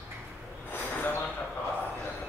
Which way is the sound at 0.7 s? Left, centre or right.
Left.